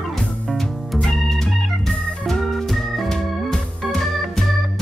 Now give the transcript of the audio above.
(no speech)